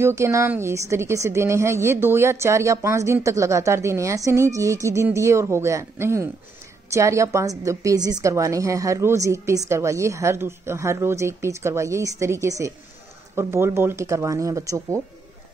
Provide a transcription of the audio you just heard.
के नाम ये इस तरीके से देने हैं। ये 2 या 4 या 5 दिन तक लगातार देने हैं, ऐसे नहीं कि एक ही दिन दिए और हो गया, नहीं। 4 या 5 पेजेस करवाने हैं, हर रोज़ एक पेज करवाइए, हर रोज़ एक पेज करवाइए, इस तरीके से, और बोल बोल के करवाने हैं बच्चों को।